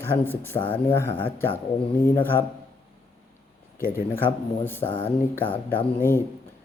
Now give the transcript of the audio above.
ท่านศึกษาเนื้อหาจากองค์นี้นะครับ เกตเห็นนะครับ มวลสารนิกากดำนี่